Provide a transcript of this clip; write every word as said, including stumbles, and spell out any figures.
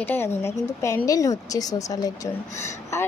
সেটা জানি না, কিন্তু প্যান্ডেল হচ্ছে সোশ্যালের জন্য। আর।